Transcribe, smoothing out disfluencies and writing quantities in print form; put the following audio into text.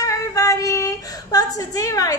Everybody! Well, today, right,